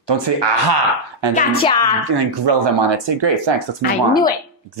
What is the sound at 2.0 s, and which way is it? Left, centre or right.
Speech, right.